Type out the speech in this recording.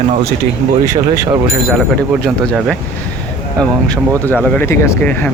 নলছিটি বরিশাল হয়ে সর্বশেষ ঝালকাঠি পর্যন্ত যাবে এবং সম্ভবত ঝালকাঠি থেকে আজকে।